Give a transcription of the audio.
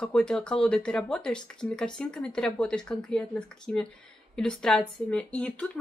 Какой-то колодой ты работаешь, с какими картинками ты работаешь конкретно, с какими иллюстрациями. И тут